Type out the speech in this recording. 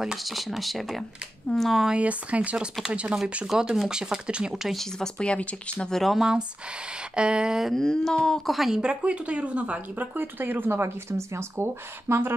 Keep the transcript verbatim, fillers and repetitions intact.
Się na siebie. No, jest chęć rozpoczęcia nowej przygody, mógł się faktycznie u części z Was pojawić jakiś nowy romans. No, kochani, brakuje tutaj równowagi, brakuje tutaj równowagi w tym związku. Mam wrażenie,